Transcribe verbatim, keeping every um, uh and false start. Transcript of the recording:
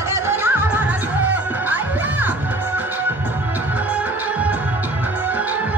నా మనసు. అయ్యా.